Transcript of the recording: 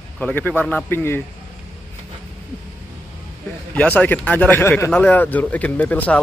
Golek warna pink iki. Biasa iki anyar lagi kenal ya, jur iki mepil salah.